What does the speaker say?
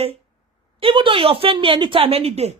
Even though you offend me anytime, any day.